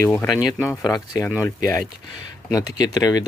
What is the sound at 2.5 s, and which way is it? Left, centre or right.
Speech, left.